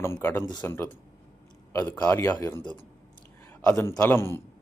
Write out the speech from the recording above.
கடந்து சென்றது. அது காலியாக இருந்தது. அதன் தளம்.